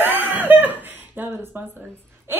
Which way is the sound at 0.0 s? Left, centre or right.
Right.